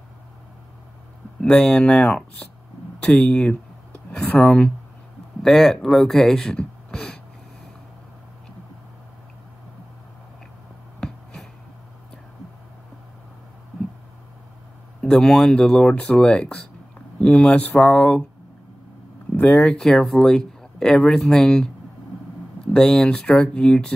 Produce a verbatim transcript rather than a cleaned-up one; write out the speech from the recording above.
They announce to you from that location, the one the Lord selects. You must follow very carefully everything they instruct you to.